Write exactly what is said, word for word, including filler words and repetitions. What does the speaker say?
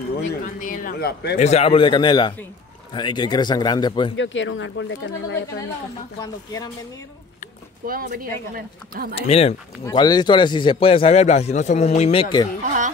De canela. Ese árbol de canela. Sí. Ay, que crezcan grandes, pues. Yo quiero un árbol de canela. De canela, mamá. Cuando quieran venir, podemos venir a comer. Miren, ¿cuál es la historia? Si se puede saber, ¿verdad? Si no somos muy meques. Ajá.